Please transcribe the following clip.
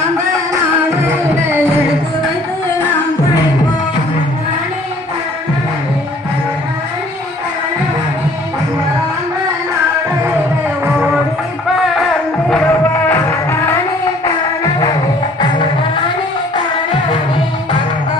அந்த நாளிலே எடுத்து வைத்து நாம் படிப்போம். அந்த நாளிலே ஓடி பறந்திடுவோம்.